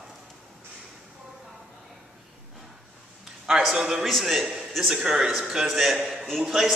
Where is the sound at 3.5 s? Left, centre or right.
Centre.